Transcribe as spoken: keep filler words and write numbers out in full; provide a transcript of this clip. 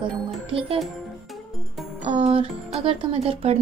करूँगा, ठीक है? और अगर तुम इधर पढ़ने।